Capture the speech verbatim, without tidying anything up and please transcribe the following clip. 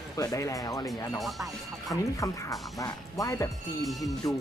เปิดได้แล้วอะไรเงี้ยเนาะ เข้าไปเข้าไป คราวนี้มีคำถามอะไหว้แบบจีนฮินดู